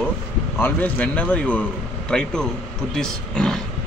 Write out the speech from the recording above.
Always whenever you try to put this